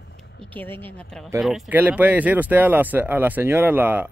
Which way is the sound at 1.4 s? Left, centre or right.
Centre.